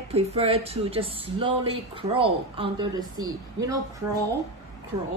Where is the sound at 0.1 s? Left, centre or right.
Centre.